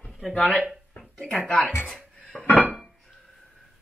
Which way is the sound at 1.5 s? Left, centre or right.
Left.